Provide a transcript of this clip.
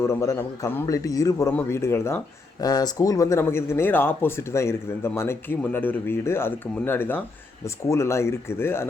தூரம் வரை நமக்கு கம்ப்ளீட்டு இருபுறமும் வீடுகள் தான். ஸ்கூல் வந்து நமக்கு இதுக்கு நேர் ஆப்போசிட் தான் இருக்குது. இந்த மனைக்கு முன்னாடி ஒரு வீடு, அதுக்கு முன்னாடி தான் இந்த ஸ்கூலெல்லாம் இருக்குது.